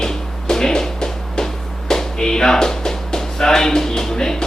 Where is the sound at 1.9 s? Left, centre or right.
Centre.